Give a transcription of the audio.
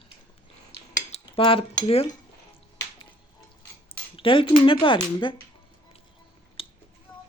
Bağırıp duruyorum. Deli gibi ne bağırıyorum be?